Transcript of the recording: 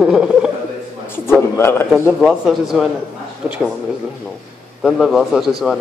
Tenhle vlas zařizuje. Počkej, mám je zdrhnout. Tenhle vlas zařizuje.